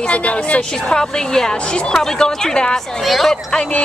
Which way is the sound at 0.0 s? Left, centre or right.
Left.